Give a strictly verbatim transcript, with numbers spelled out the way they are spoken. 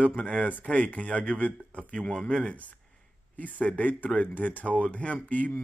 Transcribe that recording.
Up and asked, hey, can y'all give it a few more minutes? He said they threatened and told him.